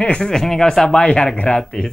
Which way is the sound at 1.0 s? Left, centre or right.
Left.